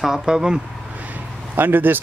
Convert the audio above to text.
Top of them. Under this